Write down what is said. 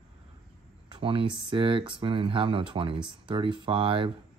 26, we don't even have no 20s. 35.